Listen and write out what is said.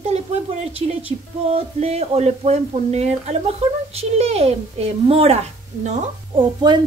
Le pueden poner chile chipotle o le pueden poner a lo mejor un chile mora, ¿no? O pueden